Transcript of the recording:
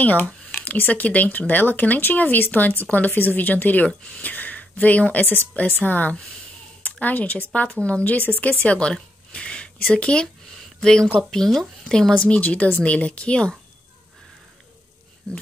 Ó, isso aqui dentro dela, que eu nem tinha visto antes quando eu fiz o vídeo anterior. Veio essa... Ai, gente, é espátula o nome disso? Eu esqueci agora. Isso aqui, veio um copinho, tem umas medidas nele aqui, ó.